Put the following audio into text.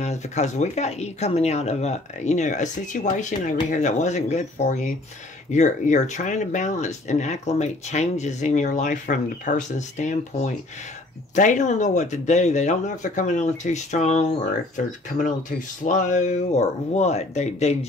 Because we got you coming out of a, you know, a situation over here that wasn't good for you. You're trying to balance and acclimate changes in your life from the person's standpoint. They don't know what to do. They don't know if they're coming on too strong or if they're coming on too slow or what. They